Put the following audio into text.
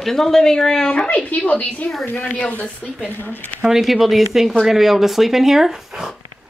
In the living room. How many people do you think we're going to be able to sleep in here? How many people do you think we're going to be able to sleep in here?